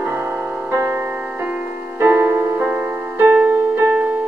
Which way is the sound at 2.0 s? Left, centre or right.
Right.